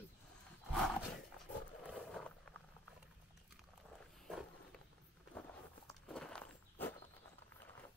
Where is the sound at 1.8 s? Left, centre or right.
Centre.